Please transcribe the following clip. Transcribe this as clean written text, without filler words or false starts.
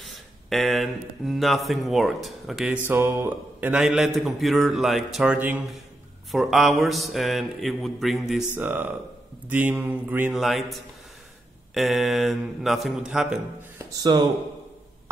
and nothing worked. Okay, so, and I let the computer like charging for hours, and it would bring this dim green light and nothing would happen. So